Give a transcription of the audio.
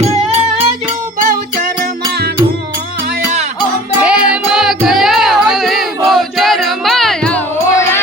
ગયા હજુ બહુચર માનો આયા. અંબે માં ગયા હજુ બહુચર માયા.